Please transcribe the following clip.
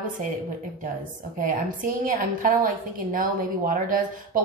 I would say it does, okay? I'm seeing it. I'm kind of like thinking, no, maybe water does. But